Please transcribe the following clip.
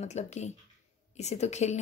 मतलब कि इसे तो खेलने।